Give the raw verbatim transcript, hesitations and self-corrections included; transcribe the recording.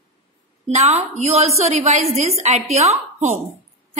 Now you also revise this at your home.